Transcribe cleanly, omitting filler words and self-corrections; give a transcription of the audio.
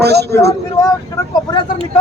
पैसे मिळून. फिरवा, इकडे कोपऱ्यात.